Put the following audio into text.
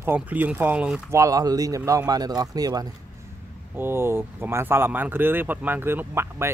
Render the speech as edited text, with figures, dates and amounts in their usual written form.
ផងភ្លៀងផងនឹងវល់អស់លីងតែម្ដងបាទអ្នកទាំងអស់គ្នាបាទនេះអូប្រហែលសល់ប្រហែលគ្រឿងទេផុតប្រហែលគ្រឿងនោះបាក់បែក។